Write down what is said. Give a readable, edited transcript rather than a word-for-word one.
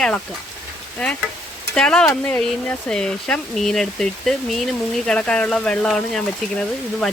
ഇളക്കുക. തിള വന്നു കഴിഞ്ഞ ശേഷം മീനെടുത്തിട്ട് മീൻ മുങ്ങി കിടക്കാനുള്ള വെള്ളമാണ് ഞാൻ വെച്ചിരിക്കുന്നത്. ഇത്.